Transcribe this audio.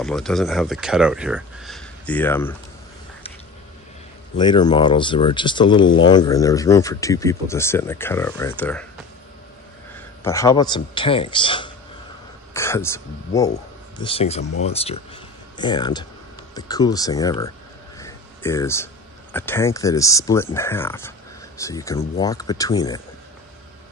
It doesn't have the cutout here. The later models, they were just a little longer and there was room for two people to sit in a cutout right there. But how about some tanks? Because, whoa, this thing's a monster. And the coolest thing ever is a tank that is split in half, so you can walk between it.